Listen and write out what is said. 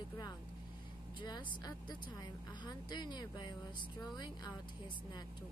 Ground. Just at the time, a hunter nearby was throwing out his net to